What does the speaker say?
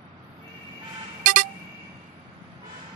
(no speech)